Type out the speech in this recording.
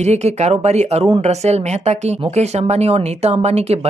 हीरे के कारोबारी अरुण रसेल मेहता की मुकेश अंबानी और नीता अंबानी के।